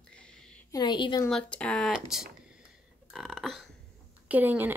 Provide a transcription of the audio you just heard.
And I even looked at getting an